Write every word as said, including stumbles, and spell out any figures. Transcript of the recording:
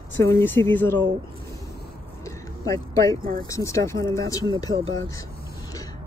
So when you see these little like bite marks and stuff on them, that's from the pill bugs.